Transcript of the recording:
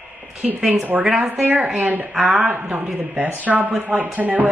Keep things organized there, and I don't do the best job with like to know.